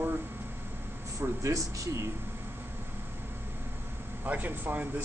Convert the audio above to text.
For this key, I can find this.